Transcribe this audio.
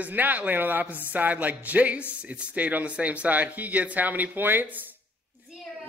Does not land on the opposite side like Jace. It stayed on the same side. He gets how many points? 0.